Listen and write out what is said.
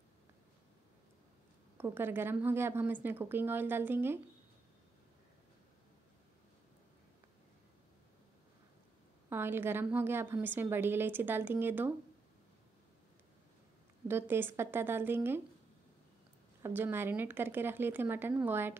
Cooker गर्म हो गया, अब हम इसमें कुकिंग ऑयल डाल देंगे। ऑयल गर्म हो गया, अब हम इसमें बड़ी इलायची डाल देंगे, दो तेज़पत्ता डाल देंगे। अब जो मैरिनेट करके रख लिए थे मटन वो ऐड।